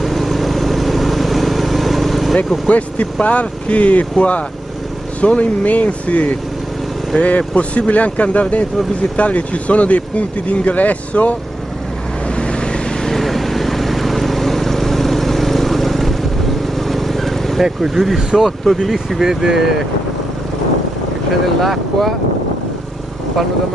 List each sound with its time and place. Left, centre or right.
0.0 s vehicle: centre
3.2 s speech: left
5.2 s speech: left
5.6 s speech: left
7.2 s speech: left
12.4 s vehicle: left
13.0 s vehicle: centre
17.7 s speech: centre
19.2 s speech: centre
21.5 s speech: centre